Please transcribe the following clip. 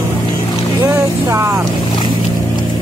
ए चार।